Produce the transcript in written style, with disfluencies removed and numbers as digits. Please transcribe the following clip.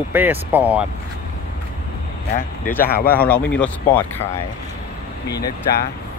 เป้สปอร์ต นะเดี๋ยวจะหาว่าเราไม่มีรถสปอร์ตขาย มีนะจ๊ะ